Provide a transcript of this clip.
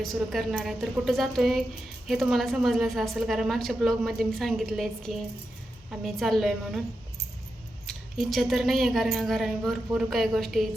सुरू करणार आहे. तर कुठं जातो आहे हे तुम्हाला समजलंच असेल, कारण मागच्या ब्लॉगमध्ये मी सांगितलं आहेच की आम्ही चाललो आहे म्हणून. इच्छा तर नाही आहे, कारण या घराने भरपूर काही गोष्टी.